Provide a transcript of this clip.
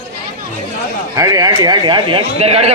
அடி அடி அடி அடி அடி. இதற்கு அடுத்த.